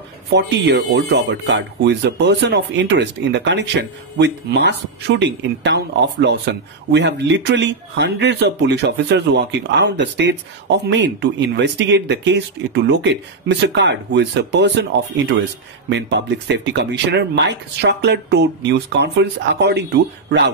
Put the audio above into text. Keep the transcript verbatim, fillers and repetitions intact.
forty-year-old Robert Card, who is a person of interest in the connection with mass shooting in town of Lawson. We have literally hundreds of police officers working around the states of Maine to investigate the case to locate Mister Card, who is a person of interest. Maine Public Safety Commissioner Mike Struckler told news conference, according to Reuters.